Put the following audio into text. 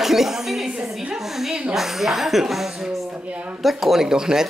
Nee. Dat kon ik nog net.